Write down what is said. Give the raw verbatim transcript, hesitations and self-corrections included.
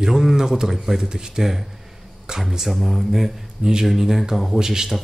いろんなことがいっぱい出てきて、神様ね、にじゅうにねんかん奉仕した。